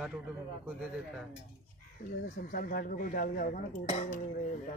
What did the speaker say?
घाट उट में कोई दे देता है। जैसे शमशान घाट में कोई डाल गया होगा ना, कबूतर।